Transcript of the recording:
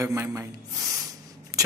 My mind.